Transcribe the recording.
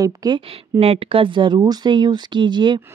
के नेट का ज़रूर से यूज़ कीजिए।